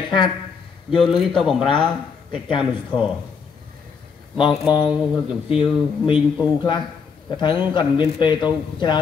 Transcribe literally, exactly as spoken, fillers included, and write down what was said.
ខាតយកលុយទៅបំរើកិច្ចការមនុស្សធម៌។ បងបងលោកជំទាវមីងពូខ្លះក៏ថាគាត់មានពេលទៅច្រើន។